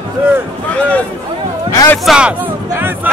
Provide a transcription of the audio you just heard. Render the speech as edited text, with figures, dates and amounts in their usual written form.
EndSARS.